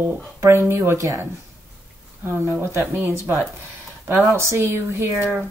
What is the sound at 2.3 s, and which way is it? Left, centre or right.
Speech, right.